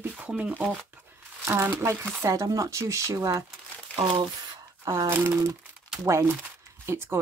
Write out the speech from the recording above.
Be coming up. Like I said, I'm not too sure of when it's going.